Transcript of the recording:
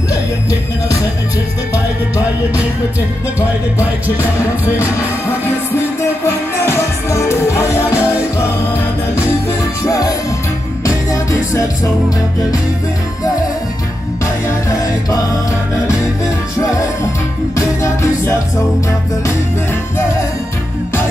Laying picnic in cemeteries divided by iniquity, divided by geography. I guess we never, never stop. I and I born a living dread. In a desert zone of the living dead. I and I born a living dread. In a desert zone of the living dead. I